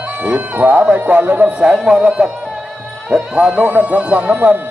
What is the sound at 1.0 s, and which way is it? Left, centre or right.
Speech, right.